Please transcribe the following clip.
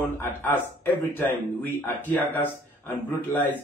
At us every time we are tear gassed and brutalized.